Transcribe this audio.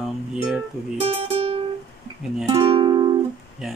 Here to here. Ganyan. Yan.